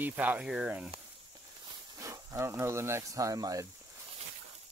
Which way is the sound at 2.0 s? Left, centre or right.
Right.